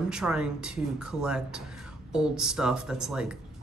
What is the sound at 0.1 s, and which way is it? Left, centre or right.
Speech, centre.